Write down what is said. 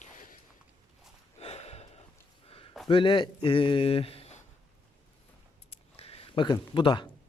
Böyle bakın bu da.